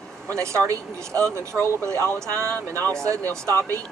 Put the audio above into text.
When they start eating just uncontrollably all the time, and all of a sudden they'll stop eating.